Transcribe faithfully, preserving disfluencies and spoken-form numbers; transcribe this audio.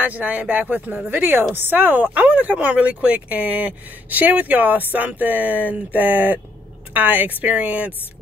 And I am back with another video. So I want to come on really quick and share with y'all something that I experienced.